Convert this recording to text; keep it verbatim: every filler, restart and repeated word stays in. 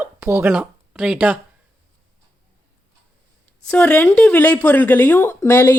போகலாம், ரைட்டா? ஸோ ரெண்டு விளைபொருள்களையும் மேலே.